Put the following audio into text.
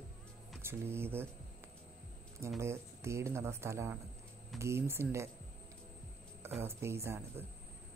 Actually ഇത് ഞങ്ങൾ തേടി നടന്ന സ്ഥലമാണ്. ഗെയിംസിന്റെ സ്പേസാണിത്.